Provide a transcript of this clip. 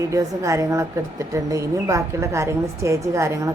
വീഡിയോസും കാര്യങ്ങളൊക്കെ എടുത്തിട്ടുണ്ട്. ഇനിയും ബാക്കിയുള്ള കാര്യങ്ങൾ സ്റ്റേജ് കാര്യങ്ങളൊക്കെ.